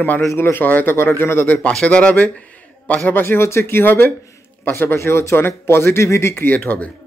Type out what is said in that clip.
মানুষগুলো সহায়তা করার জন্য তাদের পাশে দাঁড়াবে। পাশাপাশি হচ্ছে কি হবে, পাশাপাশি হচ্ছে অনেক পজিটিভিটি ক্রিয়েট হবে।